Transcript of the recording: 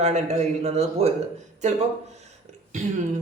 എന്റെ കയ്യിൽ നിന്നത് പോയത്. ചിലപ്പം.